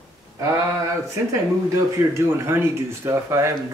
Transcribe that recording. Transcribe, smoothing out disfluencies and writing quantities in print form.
Since I moved up here doing honeydew stuff, I haven't